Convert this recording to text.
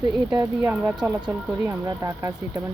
তো এটা দিয়ে আমরা চলাচল করি, আমরা ঢাকা সিটি।